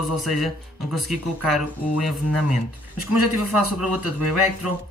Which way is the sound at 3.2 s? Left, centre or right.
Left.